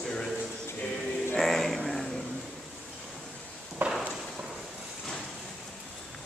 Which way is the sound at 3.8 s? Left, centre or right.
Right.